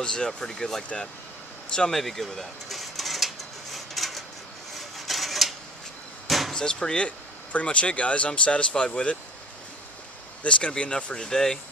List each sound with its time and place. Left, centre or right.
0.0 s speech: centre
1.7 s a sound: centre
6.2 s vehicle: centre
6.5 s speech: centre
10.4 s speech: left